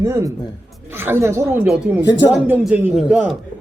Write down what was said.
네. 다 그냥 서로 이제 어떻게 보면 괜찮아. 무한 경쟁이니까.